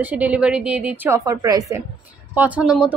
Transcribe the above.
Delivery দিয়ে দিচ্ছি offer প্রাইসে। পছন্দ মতো।